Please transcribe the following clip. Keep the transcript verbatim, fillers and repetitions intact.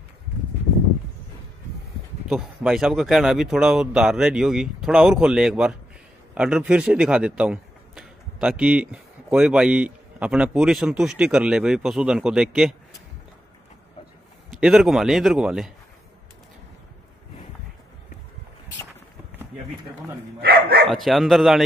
तो भाई साहब का कहना अभी थोड़ा वो धार रही होगी, थोड़ा और खोल ले एक बार, अडर फिर से दिखा देता हूँ ताकि कोई भाई अपना पूरी संतुष्टि कर ले भाई पशुधन को देख के। इधर घुमा ले, इधर घुमा ले। अच्छा, अंदर जाने।